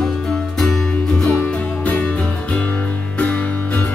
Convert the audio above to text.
(no speech)